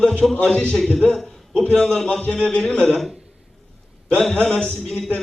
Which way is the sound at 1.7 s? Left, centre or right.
Centre.